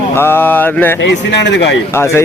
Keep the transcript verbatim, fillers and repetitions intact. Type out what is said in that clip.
ആ, തന്നെ. സൈസിനാണിത് കായ്. ആ.